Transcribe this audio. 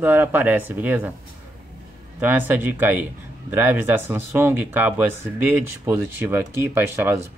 Hora aparece, beleza? Então essa dica aí. Drives da Samsung, cabo USB, dispositivo aqui para instalar os